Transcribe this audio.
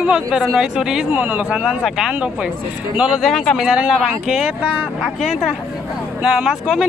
Pero no hay turismo, nos los andan sacando, pues. No los dejan caminar en la banqueta. Aquí entra. Nada más comen.